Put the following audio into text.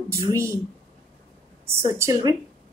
So children,